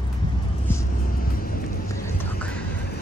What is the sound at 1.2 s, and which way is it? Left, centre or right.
Vehicle, left.